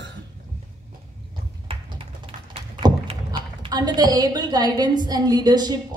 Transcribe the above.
Under the able guidance and leadership